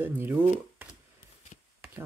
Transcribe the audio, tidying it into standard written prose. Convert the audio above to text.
Danilo.